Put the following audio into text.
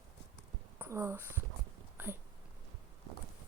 Close. Ay.